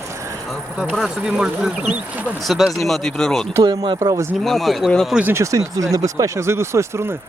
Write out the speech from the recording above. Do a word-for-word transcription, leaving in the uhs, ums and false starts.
А фотоапарат собі можете себе знімати і природу. То я маю право знімати. Ой, я на Маєте права. Проїзній частині, тут дуже небезпечно, я зайду з тої сторони.